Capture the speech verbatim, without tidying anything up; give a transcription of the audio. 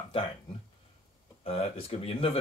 Down, uh, there's gonna be another